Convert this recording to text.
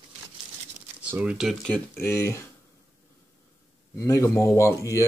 So we did get a Mega Mawile EX.